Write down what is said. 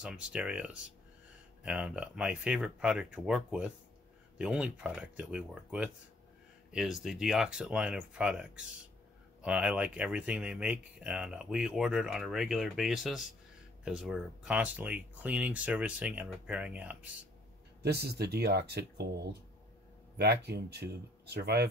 Some stereos. And my favorite product to work with, the only product that we work with, is the Deoxit line of products. I like everything they make, and we order it on a regular basis because we're constantly cleaning, servicing, and repairing amps. This is the Deoxit Gold Vacuum Tube Survival.